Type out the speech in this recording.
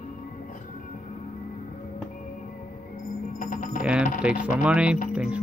Yeah, thanks for money. Thanks.